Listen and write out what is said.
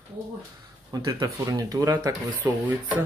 Вот эта фурнитура так высовывается.